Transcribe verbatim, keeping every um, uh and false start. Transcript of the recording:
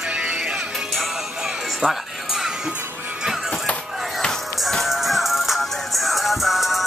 Raga.